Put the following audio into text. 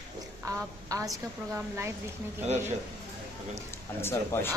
आप आज का प्रोग्राम लाइव देखने के लिए। Ansar Pasha.